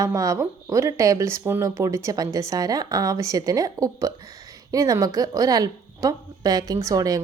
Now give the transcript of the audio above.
മാവും 1 table spoon പൊടിച്ച പഞ്ചസാര, ആവശ്യത്തിന് ഉപ്പ്. ഇനി നമുക്ക് ഒരല്പം ബേക്കിംഗ് സോഡയും.